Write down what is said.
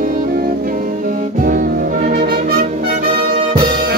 (no speech)